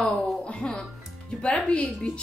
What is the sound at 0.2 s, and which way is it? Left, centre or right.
Music, centre.